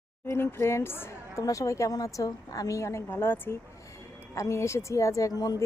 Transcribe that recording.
Evening friends, তোমরা সবাই কেমন আছো? আমি অনেক ভালো আছি। আমি এসেছি আজ এক মন্দির।